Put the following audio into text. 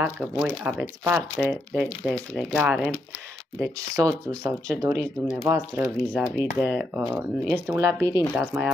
Dacă voi aveți parte de deslegare, deci soțul sau ce doriți dumneavoastră vis-a-vis de... Este un labirint, ați mai